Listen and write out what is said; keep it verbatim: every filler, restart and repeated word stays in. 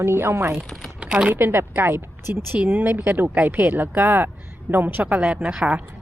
นี้เอาใหม่ คราวนี้เป็นแบบไก่ชิ้นๆ ไม่มีกระดูกไก่เผ็ดแล้วก็นมช็อกโกแลตนะคะ